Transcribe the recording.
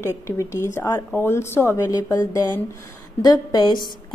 Activities are also available than the PES.